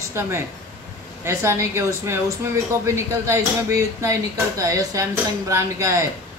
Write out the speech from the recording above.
System है, ऐसा नहीं कि उसमें भी कॉपी निकलता है, इसमें भी इतना ही निकलता है। ये सैमसंग ब्रांड का है।